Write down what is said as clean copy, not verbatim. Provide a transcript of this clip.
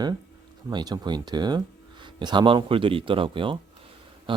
32,000포인트. 4만원 콜들이 있더라고요.